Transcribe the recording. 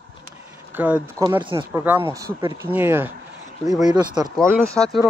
Kad komercinės programos supirkinėja įvairius startuolius atviro.